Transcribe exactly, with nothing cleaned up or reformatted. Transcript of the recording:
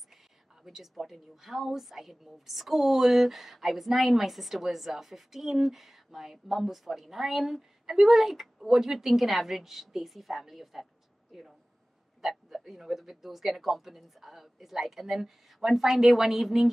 Uh, we just bought a new house. I had moved school. I was nine. My sister was uh, fifteen. My mom was forty-nine. And we were like what you'd think an average Desi family of that, you know, that, you know, with, with those kind of components uh, is like. And then one fine day, one evening,